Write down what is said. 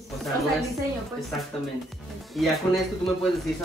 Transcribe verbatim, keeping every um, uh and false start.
O sea, O sea, no es el diseño, pues. Exactamente. Y ya con esto tú me puedes decir.